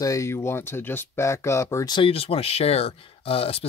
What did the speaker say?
Say you want to just back up, or say you just want to share a specific